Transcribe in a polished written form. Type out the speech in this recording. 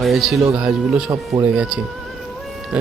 হয়েছিল ঘাসগুলো সব পড়ে গেছে।